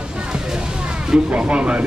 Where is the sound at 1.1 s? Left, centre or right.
Right.